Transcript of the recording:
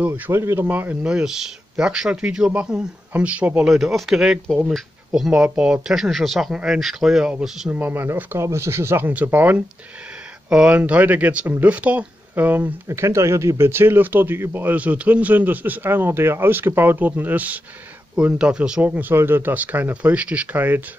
So, ich wollte wieder mal ein neues Werkstattvideo machen. Haben sich zwar ein paar Leute aufgeregt, warum ich auch mal ein paar technische Sachen einstreue, aber es ist nun mal meine Aufgabe, solche Sachen zu bauen. Und heute geht es um Lüfter. Ihr kennt ja hier die PC-Lüfter, die überall so drin sind. Das ist einer, der ausgebaut worden ist und dafür sorgen sollte, dass keine Feuchtigkeit